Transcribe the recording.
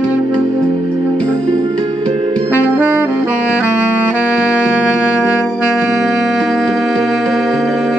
(no speech)